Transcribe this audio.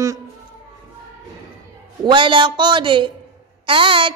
ولقد.